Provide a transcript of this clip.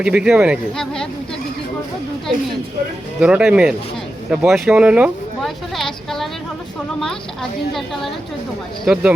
কি বিক্রি হবে নাকি? হ্যাঁ ভাইয়া, দুইটাই বিক্রি করবো, দুইটাই মেল। দুটোটাই মেল। হ্যাঁ। এটা বয়স কেমন হলো? বয়স হলো অ্যাশ কালারের হলো 16 মাস আর জিঞ্জার কালারের 14 মাস। 14।